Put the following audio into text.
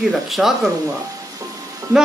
रक्षा करूंगा। न।